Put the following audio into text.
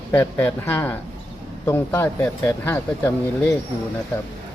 885 ตรงใต้ 885 ก็จะมีเลขอยู่นะครับ